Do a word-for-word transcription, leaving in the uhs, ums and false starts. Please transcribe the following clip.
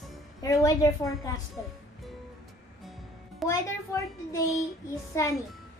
Your weather forecaster. The weather for today is sunny.